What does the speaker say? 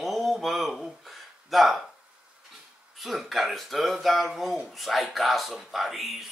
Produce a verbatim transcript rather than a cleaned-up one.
Nu, mă, da, sunt care stă, dar nu, să ai casă în Paris.